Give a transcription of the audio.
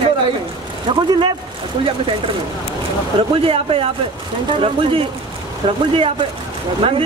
Rakul ji left. Rakul ji अपने centre में। रकुल जी यहाँ पे, यहाँ पे। रकुल जी, रकुल जी यहाँ पे। मैम।